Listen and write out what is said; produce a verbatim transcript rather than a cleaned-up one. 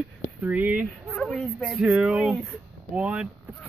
Three, Squeeze, baby, two, squeeze. One.